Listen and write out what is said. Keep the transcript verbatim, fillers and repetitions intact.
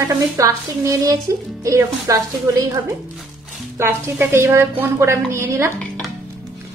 একটা আমি প্লাস্টিক নিয়ে নিয়েছি, এইরকম প্লাস্টিক হলেই হবে। প্লাস্টিকটাকে এইভাবে কোন করে আমি নিয়ে নিলাম।